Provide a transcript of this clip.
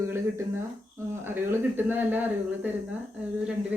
അറിവുകൾ കിട്ടുന്നതല്ല, അറിവുകൾ തരുന്ന ഒരു രണ്ട്.